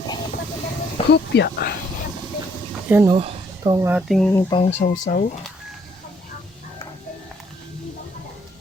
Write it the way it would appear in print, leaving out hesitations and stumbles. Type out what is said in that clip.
Hopya. Yan o. Ito ang ating pangsawsaw.